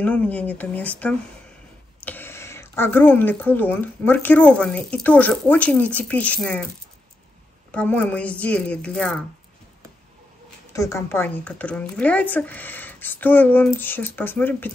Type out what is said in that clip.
Но у меня нету места. Огромный кулон, маркированный и тоже очень нетипичное, по-моему, изделие для той компании, которой он является. Стоил он, сейчас посмотрим,